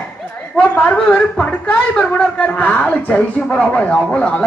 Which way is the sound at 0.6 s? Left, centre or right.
Left.